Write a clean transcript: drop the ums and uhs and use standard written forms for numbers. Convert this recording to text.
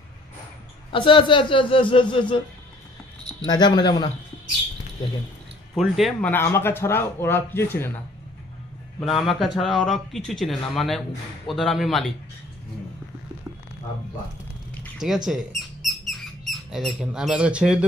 আচ্ছা আচ্ছা আচ্ছা আচ্ছা আচ্ছা আচ্ছা আচ্ছা, না যাবো না, যাবো না। দেখেন ফুল টেম, মানে আমাকে ছাড়া ওরা কিছু চেনে না, মানে আমাকে ছাড়া ওরা কিছু চেনে না, মানে ওদের আমি মালিক। আব্বা। ঠিক আছে, এই দেখেন আমি ওদেরকে ছেড়ে দেবো।